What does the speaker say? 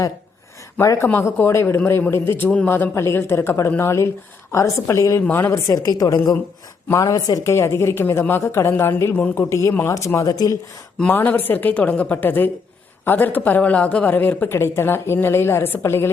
வழக்கமாக கோடை விடுமுறை முடிந்து ஜூன் மாதம் பள்ளிகள் திறக்கப்படும் நாளில் அரசு பள்ளிகளில் மாணவர் சேர்க்கை தொடங்கும். மாணவர் சேர்க்கை அதிகரிக்கும் விதமாக கடந்த ஆண்டில் முன்கூட்டியே மார்ச் மாதத்தில் மாணவர் சேர்க்கை தொடங்கப்பட்டது. அதற்கு பரவலாக வரவேற்பு கிடைத்தன. இந்நிலையில் அரசு பள்ளிகளில்.